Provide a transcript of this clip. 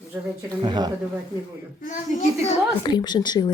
Вже вечором його годувати не буду. Який ти класний. Окрім шиншили.